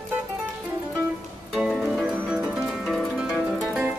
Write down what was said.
(no speech)